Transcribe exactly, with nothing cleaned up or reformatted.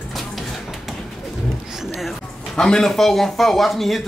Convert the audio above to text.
Snap. I'm in the four one four. Watch me hit the.